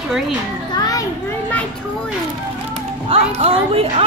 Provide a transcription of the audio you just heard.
Train. Guys, where's my toy? Uh-oh, we are.